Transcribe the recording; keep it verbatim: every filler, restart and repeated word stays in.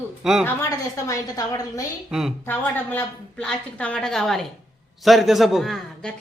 ఆ. టమాటా తెస్తా, మా ఇంట్లో టమాటాలు ఉన్నాయి. ఆ. టమాటా మళ్ళా ప్లాస్టిక్ టమాటా కావాలి. సరే, తెసపు. ఆ, గట్ల.